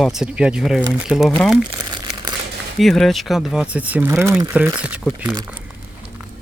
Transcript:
25 гривень кілограм. І гречка 27 гривень 30 копійок.